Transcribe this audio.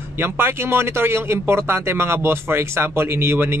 Yung parking monitor yung importante mga boss. For example, iniwan ninyo